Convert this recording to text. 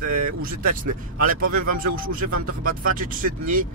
użyteczny, ale powiem wam, że już używam to chyba 2 czy 3 dni.